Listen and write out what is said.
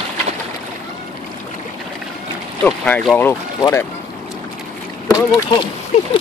Hai con luôn, quá đẹp.